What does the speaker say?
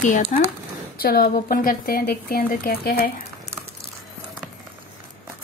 किया था। चलो अब ओपन करते हैं, देखते हैं अंदर क्या क्या है।